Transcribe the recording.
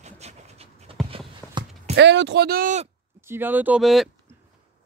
Et le 3-2 qui vient de tomber.